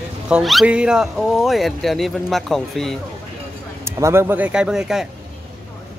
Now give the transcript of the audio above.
ຂອງຟຣີເນາະ. ໂອ້ຍ ອັນດຽວນີ້ເພິ່ນມັກຂອງຟຣີ. ເອົາມາເບິ່ງ ເບິ່ງໃກ້ໆ ເບິ່ງໃກ້ໆ.